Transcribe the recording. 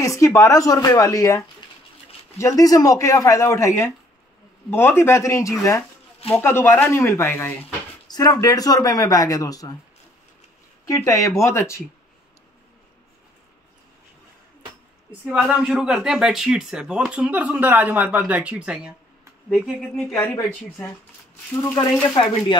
इसकी 1200 रुपये वाली है। जल्दी से मौके का फ़ायदा उठाइए, बहुत ही बेहतरीन चीज़ है, मौका दोबारा नहीं मिल पाएगा। ये सिर्फ 150 रुपये में बैग है दोस्तों, किट है ये बहुत अच्छी। इसके बाद हम शुरू करते हैं बेडशीट से। बहुत सुंदर सुंदर आज हमारे पास बेडशीट्स आई हैं, देखिए कितनी प्यारी बेडशीट्स हैं। शुरू करेंगे फैब इंडिया।